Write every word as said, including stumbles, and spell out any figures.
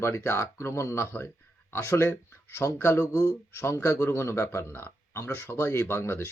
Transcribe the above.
বাড়িতে আক্রমণ না হয়। আসলে সংখ্যালঘু সংখ্যাগুরু কোনো ব্যাপার না, আমরা সবাই এই বাংলাদেশ।